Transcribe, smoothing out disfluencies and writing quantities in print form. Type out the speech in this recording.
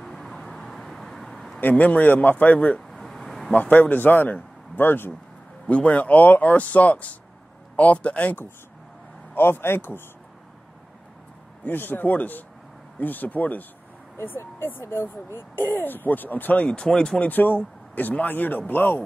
In memory of my favorite designer, Virgil. We wearing all our socks off the ankles. Off ankles. You should support us. You should support us. It's a no for me. Support you. I'm telling you, 2022 is my year to blow.